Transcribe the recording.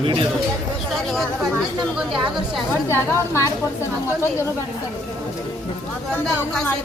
Sir, ಇವತ್ತು ಬಂದಿದ್ದು ನಮ್ಗೊಂದು ಯಾವ್ದಾರು ಒಂದ್ ಜಾಗ ಒಂದು ಮಾಡ್ಕೊಡಿ ಸರ್, ನಮ್ಗೆ ಮತ್ತೊಂದು ಏನೋ ಬೇಡ ಸರ್. ಒಂದು ಅವಕಾಶ.